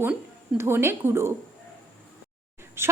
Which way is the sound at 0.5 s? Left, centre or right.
Right.